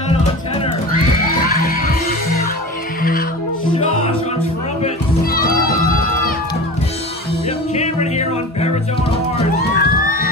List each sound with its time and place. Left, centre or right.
1.3 s music: left
3.0 s music: left
4.8 s children playing: left
7.8 s music: centre